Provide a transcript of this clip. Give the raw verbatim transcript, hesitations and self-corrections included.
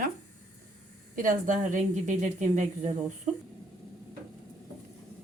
Biraz daha rengi belirgin ve güzel olsun.